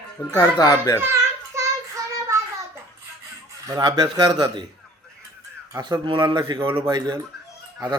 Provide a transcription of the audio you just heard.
पण करता अभ्यास, पण अभ्यास करता ते. असंच मुलांना शिकवलं पाहिजे. आता.